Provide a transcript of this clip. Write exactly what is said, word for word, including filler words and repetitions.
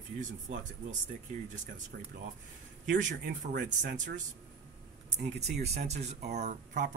If you're using flux, it will stick here. You just gotta scrape it off. Here's your infrared sensors, and you can see your sensors are properly.